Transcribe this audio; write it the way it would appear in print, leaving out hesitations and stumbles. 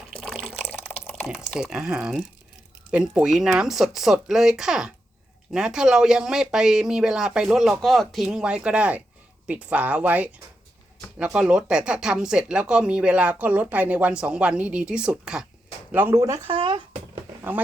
เนี่ยเศษอาหาร เป็นปุ๋ยน้ำสดๆเลยค่ะ นะถ้าเรายังไม่ไปมีเวลาไปรดเราก็ทิ้งไว้ก็ได้ ปิดฝาไว้ แล้วก็ลดแต่ถ้าทำเสร็จแล้วก็มีเวลาก็ลดภายในวันสองวันนี้ดีที่สุดค่ะ ลองดูนะคะ เอามา